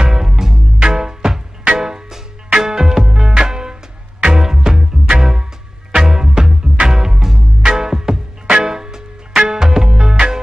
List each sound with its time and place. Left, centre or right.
0.0 s music: centre